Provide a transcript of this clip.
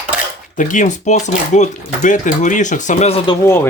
Таким способом будуть бити горішок саме задоволення.